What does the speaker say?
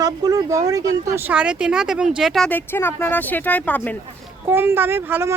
সবগুলোর বহরে কিন্তু 3.5 হাত এবং যেটা দেখছেন আপনারা সেটাই পাবেন কম দামে ভালো।